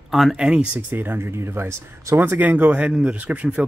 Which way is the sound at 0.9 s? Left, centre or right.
Right.